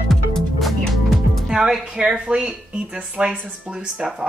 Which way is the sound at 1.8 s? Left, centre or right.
Right.